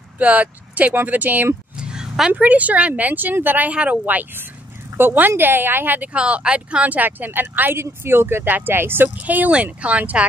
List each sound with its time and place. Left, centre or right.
0.2 s speech: right
1.8 s a sound: centre
2.3 s speech: right
6.1 s speech: centre